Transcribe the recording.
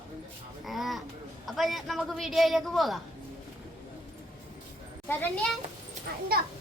അപ്പൊ നമുക്ക് വീഡിയോയിലേക്ക് പോകാം. ശരണ്യ. എന്തോ?